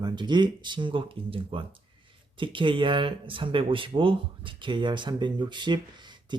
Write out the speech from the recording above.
만주기 신곡 인증권 TKR 355, TKR 360,